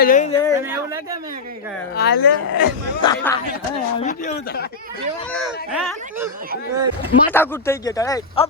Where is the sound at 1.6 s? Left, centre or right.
Centre.